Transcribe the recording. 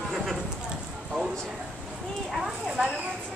How old is he? I want to say 11 months.